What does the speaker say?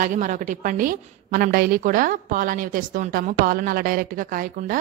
అలాగే మరొకటి ఇప్పండి, మనం డైలీ కూడా పాలు అనేవి తెస్తూ ఉంటాము. పాలను అలా డైరెక్ట్గా కాయకుండా.